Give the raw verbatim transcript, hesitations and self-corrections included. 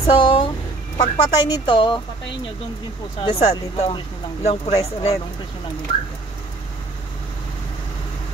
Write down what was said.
So, pagpatay nito, Patayin nyo, doon din po sa Doon sa dito. long press, long press nyo lang din po Long press ulit. siya. Oh, long press nyo lang din po siya.